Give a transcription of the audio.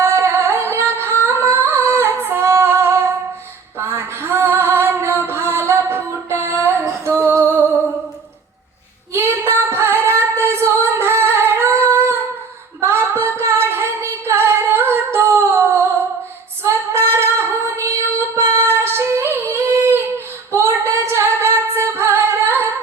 उतरल्या घामाचा पान्हान भाल फुटतो. येता भरात जोंधळा बाप काढणी करतो, स्वतः राहुनी उपाशी पोट जगाच भरतो.